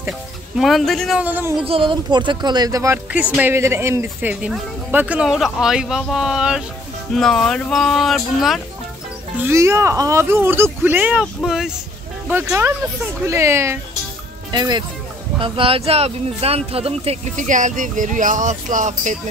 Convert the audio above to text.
Mandalina alalım, muz alalım, portakal evde var. Kış meyveleri en bir sevdiğim. Bakın orada ayva var, nar var. Bunlar Rüya abi orada kule yapmış. Bakar mısın kuleye? Evet. Pazarcı abimizden tadım teklifi geldi ve Rüya asla affetmedi.